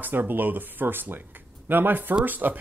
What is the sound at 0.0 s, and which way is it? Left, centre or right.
Speech, right.